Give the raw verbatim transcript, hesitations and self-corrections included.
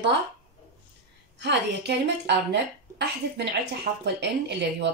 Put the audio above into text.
هذه كلمة أرنب، أحذف من عندها حرف ال N الذي هو.